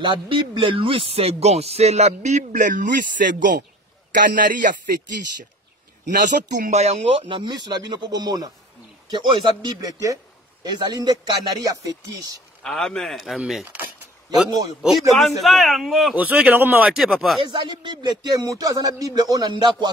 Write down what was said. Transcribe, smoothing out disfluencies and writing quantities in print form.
La Bible Louis Segond, c'est la Bible Louis Segond, canari ya fétiche. Nazotumba yango na miso na bino mpo bomona ke oyo eza Bible te, ezali nde canari ya fétiche. Amen. Amen. Yango oyo Bible Louis Panza Segond. yango. Ozoyokela yango mawa te, papa. Ezali Bible te. Moto aza na Bible oyo na ndako.